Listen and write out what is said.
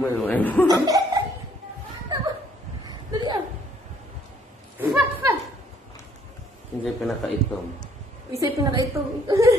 Dali ah. Hindi pinakaitom. Isa pinakaitom.